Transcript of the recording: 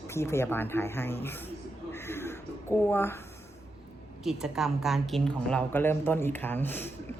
พี่พยาบาลถ่ายให้ กลัว กิจกรรมการกินของเราก็เริ่มต้นอีกครั้ง